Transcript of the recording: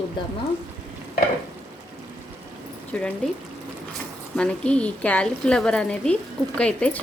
చూద్దామా? చూడండి, మనకి ఈ క్యాలీఫ్లవర్ అనేది కుక్ అయితే.